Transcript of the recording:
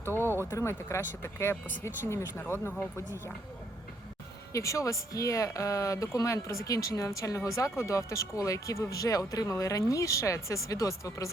То отримайте краще таке посвідчення міжнародного водія. Якщо у вас є документ про закінчення навчального закладу автошколи, який ви вже отримали раніше, це свідоцтво про